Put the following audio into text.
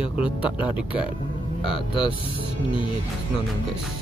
Aku letak lah dekat atas ni. No, no, guys.